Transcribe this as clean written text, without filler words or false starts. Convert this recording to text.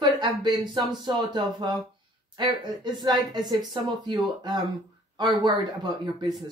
Could have been some sort of, it's like as if some of you are worried about your business.